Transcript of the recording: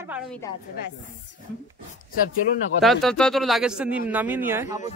পারমিতা আছে, ব্যাস। স্যার চলুন না কথা। তোর লাগেজটা নামিয়ে নিয়ে আয়।